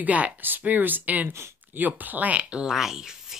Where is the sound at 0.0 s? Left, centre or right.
Right.